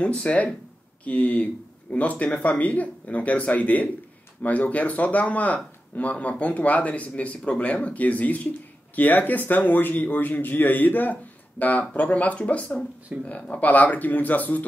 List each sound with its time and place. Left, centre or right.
0.0 s speech: left